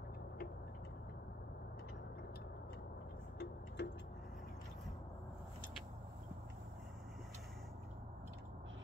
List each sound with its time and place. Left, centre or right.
3.3 s music: left